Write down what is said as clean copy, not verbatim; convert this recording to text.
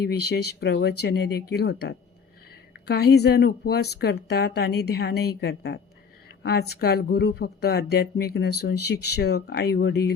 विशेष प्रवचने देखील होतात. काही जण उपवास करतात आणि ध्यानही करतात. आजकाल गुरु फक्त आध्यात्मिक नसून शिक्षक, आई वडील.